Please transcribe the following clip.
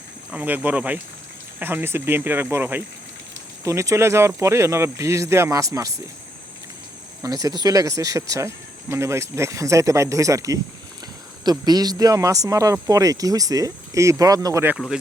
আমাকে এক বড় ভাই, এখন নিচে বিএনপির এক বড় ভাই। তো উনি চলে যাওয়ার পরে ওনারা বিষ দেওয়া মাছ মারছে, মানে সে তো চলে গেছে স্বেচ্ছায়, মানে ভাই যাইতে বাধ্য হয়েছে আর কি। তো বিষ দেওয়া মাছ মারার পরে কি হয়েছে, এই বরাদনগরে এক লোক।